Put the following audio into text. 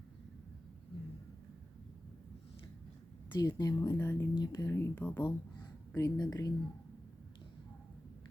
Tuyot na yung mga ilalim niya pero yung ibabaw green na green.